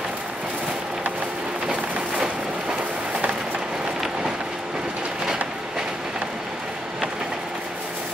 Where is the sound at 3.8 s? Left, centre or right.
Centre.